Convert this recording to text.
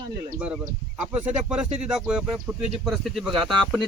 बरोबर. आपण सध्या परिस्थिती दाखवूया, आपण फुटवेची परिस्थिती बघा. आता आपण.